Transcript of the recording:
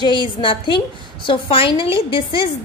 is nothing. So finally this is